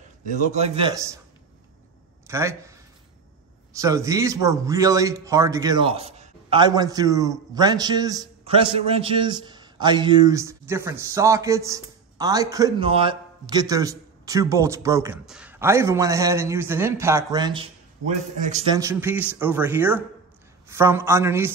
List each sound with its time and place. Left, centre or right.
0.3 s a man's voice: right
2.2 s speech: centre
3.7 s speech: centre
18.8 s speech: centre